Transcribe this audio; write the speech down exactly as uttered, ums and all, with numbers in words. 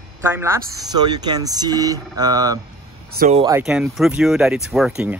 Time lapse, so you can see, uh, so I can prove you that it's working.